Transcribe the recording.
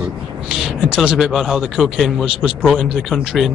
And tell us a bit about how the cocaine was brought into the country.